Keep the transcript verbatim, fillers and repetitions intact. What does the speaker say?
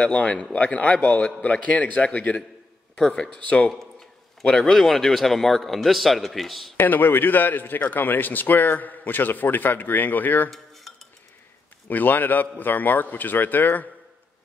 That line. I can eyeball it, but I can't exactly get it perfect. So what I really want to do is have a mark on this side of the piece. And the way we do that is we take our combination square, which has a forty-five degree angle here. We line it up with our mark, which is right there.